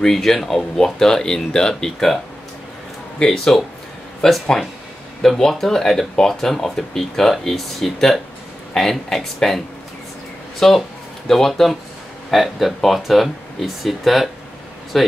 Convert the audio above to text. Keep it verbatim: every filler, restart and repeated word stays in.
Region of water in the beaker. Okay, so first point, the water at the bottom of the beaker is heated and expands. So the water at the bottom is heated, so